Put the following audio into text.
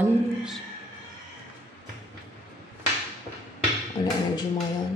Ano energy mo yun?